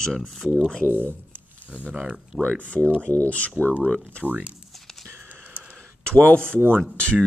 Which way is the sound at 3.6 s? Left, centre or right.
Left.